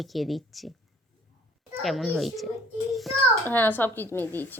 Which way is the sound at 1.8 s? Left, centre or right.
Centre.